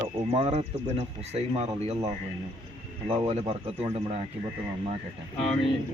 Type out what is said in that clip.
ഉമാറത്ത് bin ഹുസൈമ റളിയല്ലാഹു അൻഹു. അള്ളാഹു അലെ ബർക്കത്ത് കൊണ്ട് നമ്മുടെ ആക്കിബത്ത് നന്നാക്കട്ടെ. ആമീൻ.